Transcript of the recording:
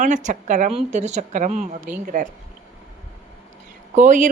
சக்கரம் திருச்சக்கரம் அப்படிங்கிறார். கோயிற்.